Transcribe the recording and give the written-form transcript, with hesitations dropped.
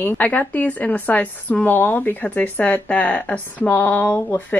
I got these in a size small because they said that a small will fit